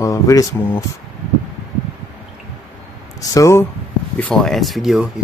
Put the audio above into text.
Really smooth. So before I end this video, you